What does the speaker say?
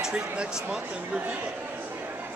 Treat next month and review it.